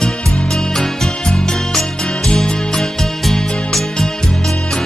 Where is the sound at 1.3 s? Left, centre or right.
Centre.